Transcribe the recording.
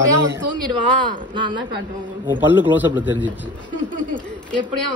அவன் தூங்கிடுவான், நான் தான் காட்டுவேன். உன் பல்லு க்ளோஸ்அப்ல தெரிஞ்சிருச்சு. எப்படியும்.